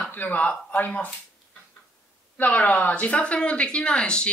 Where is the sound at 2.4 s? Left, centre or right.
Left.